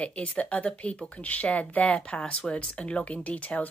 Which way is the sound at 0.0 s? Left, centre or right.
Left.